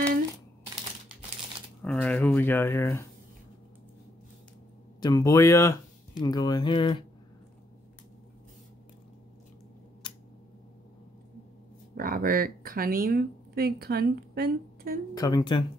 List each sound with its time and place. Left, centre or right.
1.8 s speech: centre
5.0 s speech: centre
10.0 s tick-tock: centre
11.9 s speech: right
15.1 s speech: centre